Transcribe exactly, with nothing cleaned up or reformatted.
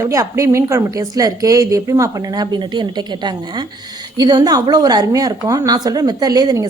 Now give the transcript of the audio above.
அப்படியே அப்படியே மீன் குழம்பு டேஸ்ட்டில் இருக்கே, இது எப்படிம்மா பண்ணுன அப்படின்னுட்டு என்கிட்ட கேட்டாங்க. இது வந்து அவ்வளோ ஒரு அருமையாக இருக்கும். நான் சொல்கிற மெத்தட்லேயே இதை நீங்கள்.